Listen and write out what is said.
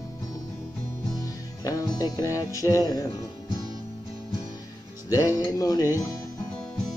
I'm taking action. Today morning.